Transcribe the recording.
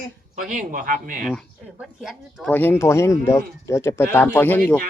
พ่อเฮงบ่ครับแม่ เออเพิ่นเขียนอยู่ตัว พ่อเฮงพ่อเฮงเดี๋ยวจะไปตามพ่อเฮงอยู่